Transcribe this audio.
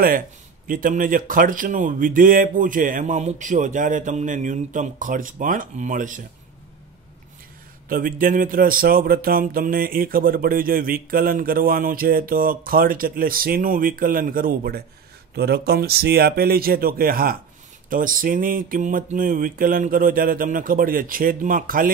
એ તમને જે ખર્ચનું વિધેય આપ્યું છે એમાં મૂકશો ત્યારે તમને ન્યૂનતમ ખર્ચ પણ મળશે. તો વિદ્યાર્થી મિત્ર, સૌપ્રથમ તમને એ ખબર પડવી જોઈએ, વિકલન કરવાનું છે તો ખર્ચ એટલે સીનું વિકલન કરવું પડે. તો રકમ સી આપેલી છે, તો કે હા. તો સીની કિંમતનું વિકલન કરો ત્યારે તમને ખબર છે છેદમાં ખાલી.